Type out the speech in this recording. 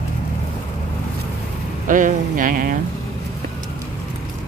Ê, nhẹ nhẹ.